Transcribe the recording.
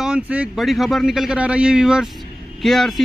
से एक बड़ी खबर निकल कर आ रही है व्यूअर्स। KRC।